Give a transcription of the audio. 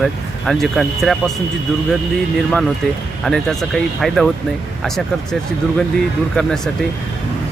आहेत आणि जे कचऱ्यापासून जी दुर्गंधी निर्माण होते आणि त्याचा काही फायदा होत नाही, अशा कचऱ्याची दुर्गंधी दूर करण्यासाठी.